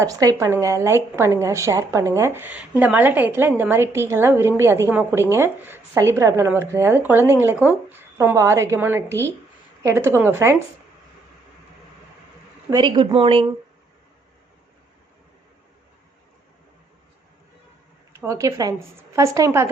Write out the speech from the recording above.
Subscribe பண்ணுங்கள், like பண்ணுங்கள், share பண்ணுங்கள். இந்த மழை டயத்தில் இந்த மாதிரி டீகள்லாம் விரும்பி அதிகமாக குடிங்க. சளி ப்ராப்ளம் நமக்கு கிடையாது. குழந்தைங்களுக்கும் ரொம்ப ஆரோக்கியமான டீ எடுத்துக்கோங்க friends. Very good morning. Okay friends, first time பார்க்க.